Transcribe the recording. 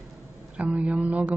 Прям ее много.